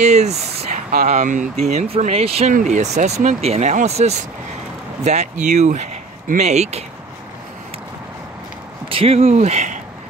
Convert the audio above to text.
Is the information, the assessment, the analysis that you make to